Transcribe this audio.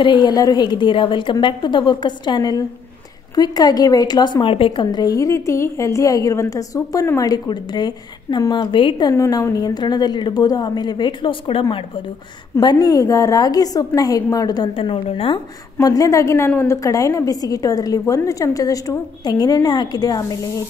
ಎಲ್ಲರೂ ಹೇಗಿದ್ದೀರಾ? Welcome back to the Workers channel. ಕ್ವಿಕ್ಕಾಗಿ weight loss ಮಾಡಬೇಕಂದ್ರೆ ಈ ರೀತಿ ಹೆಲ್ದಿ ಆಗಿರುವಂಥ ಸೂಪನ್ನು ಮಾಡಿ ಕುಡಿದ್ರೆ ನಮ್ಮ ವೆಯ್ಟನ್ನು ನಾವು ನಿಯಂತ್ರಣದಲ್ಲಿಡ್ಬೋದು, ಆಮೇಲೆ ವೆಯ್ಟ್ ಲಾಸ್ ಕೂಡ ಮಾಡ್ಬೋದು. ಬನ್ನಿ ಈಗ ರಾಗಿ ಸೂಪ್ನ ಹೇಗೆ ಮಾಡೋದು ಅಂತ ನೋಡೋಣ. ಮೊದಲನೇದಾಗಿ ನಾನು ಒಂದು ಕಡಾಯಿನ ಬಿಸಿಗಿಟ್ಟು ಅದರಲ್ಲಿ ಒಂದು ಚಮಚದಷ್ಟು ತೆಂಗಿನೆಣ್ಣೆ ಹಾಕಿದೆ. ಆಮೇಲೆ